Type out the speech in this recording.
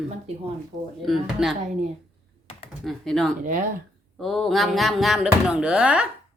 มันสิฮ้อนโพดเด้ นะ ใส่เนี่ย พี่น้อง เด้อ โอ้งามงามงามเด้อพี่น้องเด้อ